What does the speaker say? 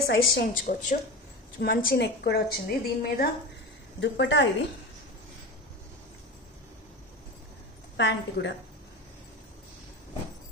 Size చేయించుకోవచ్చు. మంచి neck కూడా వచ్చింది. దీని మీద దుప్పటా, ఇది ప్యాంట్ కూడా.